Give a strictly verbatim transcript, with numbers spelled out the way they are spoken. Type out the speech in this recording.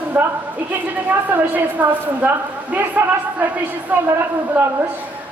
İkinci Dünya Savaşı esnasında bir savaş stratejisi olarak uygulanmış.